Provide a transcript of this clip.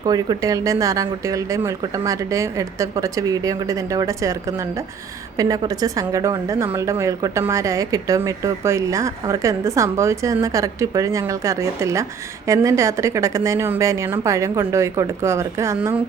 കോഴിക്കുട്ടികളുടെയും താറാംകുട്ടികളുടെയും മുയൽക്കുട്ടന്മാരുടെയും എടുത്ത കുറച്ച് വീഡിയോയും കൂടി ഇതിന്റെ കൂടെ ചേർക്കുന്നുണ്ട്. പിന്നെ കുറച്ച് സങ്കടമുണ്ട്. നമ്മളുടെ മുയൽക്കുട്ടന്മാരായ കിട്ടും മിട്ടും ഇപ്പോൾ ഇല്ല. അവർക്ക് എന്ത് സംഭവിച്ചതെന്ന് കറക്റ്റ് ഇപ്പോഴും ഞങ്ങൾക്കറിയത്തില്ല. എന്നും രാത്രി കിടക്കുന്നതിന് മുമ്പേ അനിയണം പഴം കൊണ്ടുപോയി കൊടുക്കും അവർക്ക്. അന്നും.